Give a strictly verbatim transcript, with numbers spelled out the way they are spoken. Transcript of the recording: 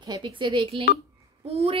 है, पिक से देख लें पूरे।